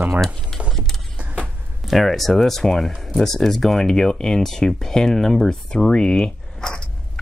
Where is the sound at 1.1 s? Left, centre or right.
Right.